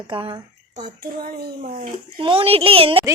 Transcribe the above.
அக்கா? 10 ரூபா நீமா. 3 இட்லி எந்த?